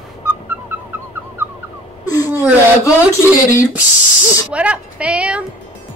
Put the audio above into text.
Rebel Kitty. Psh. What up, fam?